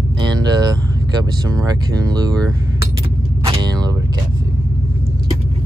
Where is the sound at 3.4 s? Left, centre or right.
Centre.